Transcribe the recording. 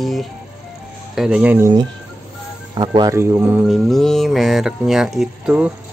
Saya adanya ini nih. Akuarium ini mereknya itu.